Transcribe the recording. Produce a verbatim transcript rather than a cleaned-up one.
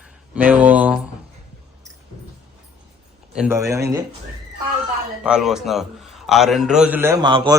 మేము ఏం బాబా, ఏమైంది? పాలు పోస్తున్నావు. ఆ రెండు రోజులే మా కోసం.